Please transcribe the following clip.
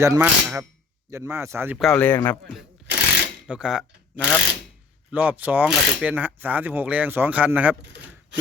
ยันมานะครับ ยันมา39แรงนะครับ แล้วก็นะครับ รอบ2ก็จะเป็น36แรง2คันนะครับ